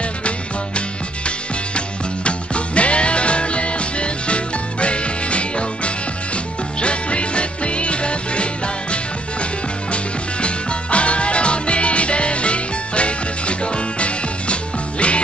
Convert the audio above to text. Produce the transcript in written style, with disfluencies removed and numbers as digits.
Everyone. Never listen to radio. Just lead the clean country life. I don't need any places to go. Lead.